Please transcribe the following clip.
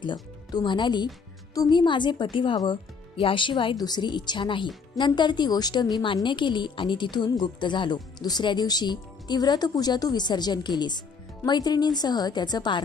तू म्हणाली, तुम्ही माझे पती व्हावं याशिवाय दुसरी इच्छा नाही. नंतर ती गोष्ट मी मान्य केली आणि तिथून गुप्त झालो. दुसऱ्या दिवशी ती व्रतपूजा तू विसर्जन केलीस. मैत्रिणींसह त्याचं पारणं.